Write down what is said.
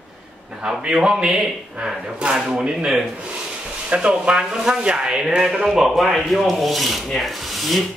นะครับวิวห้องนี้เดี๋ยวพาดูนิดนึง กระจกบานค่อนข้างใหญ่นะฮะก็ต้องบอกว่า IDEO Mobi เนี่ย East